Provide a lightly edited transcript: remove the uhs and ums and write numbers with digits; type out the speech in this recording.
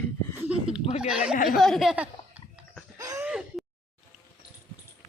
પગે લગાડવા.